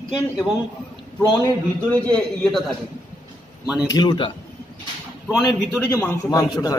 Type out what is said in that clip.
Chicken এবং প্রনের ভিতরে যে ইয়েটা থাকে, মানে গিলুটা, প্রনের ভিতরে যে মাংসটা।